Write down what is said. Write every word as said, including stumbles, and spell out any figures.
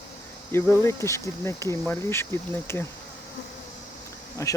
І великі шкідники, і малі шкідники. А.